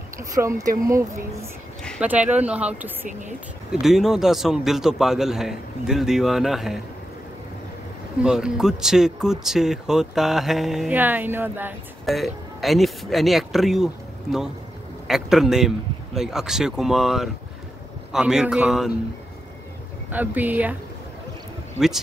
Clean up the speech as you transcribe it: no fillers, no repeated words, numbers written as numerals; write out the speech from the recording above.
From the movies, but I don't know how to sing it. Do you know the song Dil To Pagal Hai, Dil Deewana Hai, or Kuch Kuch Hota Hai? Yeah, I know that. Any actor you know? Actor name like Akshay Kumar, Aamir Khan. Abhiya. Which?